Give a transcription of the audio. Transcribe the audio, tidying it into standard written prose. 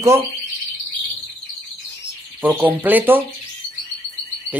Por completo. Que